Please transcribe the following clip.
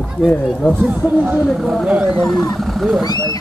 Nie, no wszystko mierzymy, kurwa, biorę, bo i tyłek.